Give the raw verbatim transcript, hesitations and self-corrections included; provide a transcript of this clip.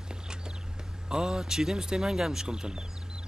Aa, Çiğdem Üsteğmen gelmiş komutanım.